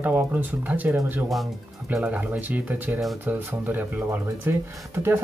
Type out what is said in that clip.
वापरून सुद्धा चेहऱ्यावरचे वांग आपल्याला घालवायची, तर चेहऱ्यावरचं सौंदर्य आपल्याला वाढवायचे. तर त्यासाठी.